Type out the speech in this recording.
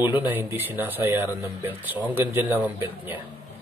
Ulo na hindi sinasayaran ng belt. So hanggang dyan lang ang belt niya.